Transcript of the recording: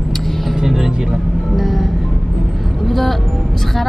Habis ini dari Cila. Nah, udah sekarang.